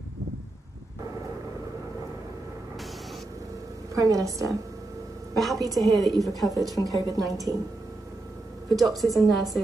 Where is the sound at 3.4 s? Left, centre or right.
Right.